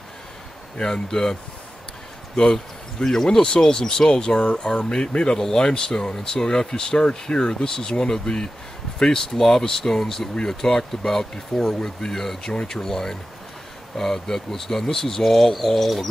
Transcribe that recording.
And the window sills themselves are made out of limestone, and so if you start here, this is one of the faced lava stones that we had talked about before with the jointer line that was done. This is all